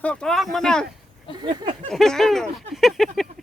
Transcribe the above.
ท้องมาแม่